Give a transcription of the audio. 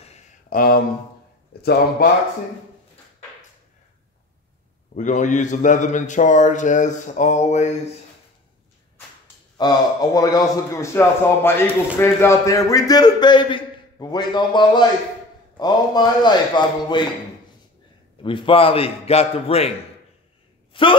It's an unboxing. We're going to use the Leatherman Charge as always. I want to also give a shout out to all my Eagles fans out there. We did it, baby. Been waiting all my life. All my life I've been waiting. We finally got the ring.